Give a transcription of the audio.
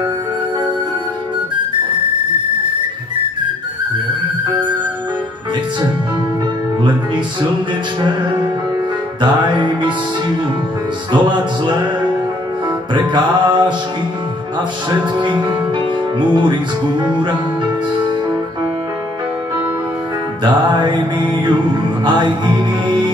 Ďakujem. Nechcem len dni slnečné, daj mi silu zdolať zlé prekážky a všetky múry zbúrať. Daj mi ju aj iným.